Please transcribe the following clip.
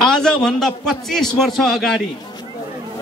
आजभन्दा 25 वर्ष अगाडि।